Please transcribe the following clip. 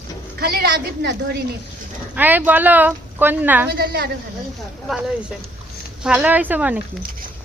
খালি রাজীব না ধরিনি। এই বলো কন্যা। তুমি ধরলে আরো ভালো। ভালো হয়েছে। ভালো হয়েছে মানে কি?